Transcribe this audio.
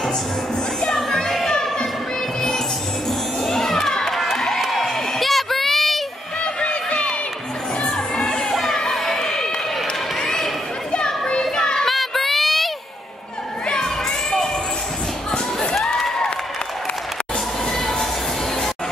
Yeah, Bree! Come on, Bree!